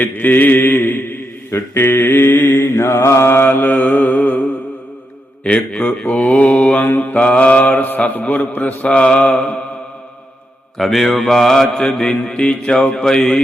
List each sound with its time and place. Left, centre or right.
0.0 s mantra: left
6.0 s mantra: centre
6.7 s mantra: left
10.8 s mantra: centre